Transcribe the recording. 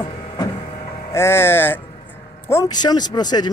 Como que chama esse procedimento?